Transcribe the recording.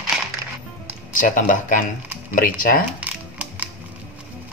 Saya tambahkan merica.